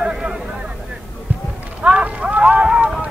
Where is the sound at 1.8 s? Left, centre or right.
Centre.